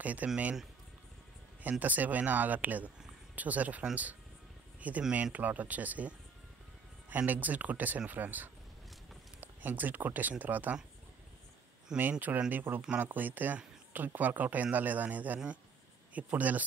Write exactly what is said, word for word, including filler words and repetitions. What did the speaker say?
అయితే మెయిన్ ఎంతసేపు అయినా ఆగట్లేదు. చూసారు ఫ్రెండ్స్, ఇది మెయిన్ ప్లాట్ వచ్చేసి. And exit కొట్టేసాను friends. ఎగ్జిట్ కొట్టేసిన తర్వాత మెయిన్ చూడండి, ఇప్పుడు మనకు అయితే trick work out అయిందా లేదా అనేది అని ఇప్పుడు తెలుస్తుంది.